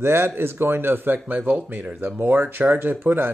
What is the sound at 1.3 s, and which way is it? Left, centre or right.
Speech, right.